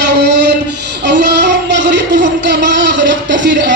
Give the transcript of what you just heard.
فرعون، اللهم اغرقهم كما أغرقت فرعون.